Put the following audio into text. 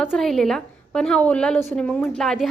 राहिलेला, पण हा ओला लसूण आहे. मग म्हटलं आधी.